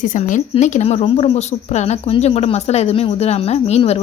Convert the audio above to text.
சமையல். இன்றைக்கி நம்ம ரொம்ப ரொம்ப சூப்பரான கொஞ்சம் கூட மசாலா எதுவுமே உதிராமல் மீன் வறுவல்.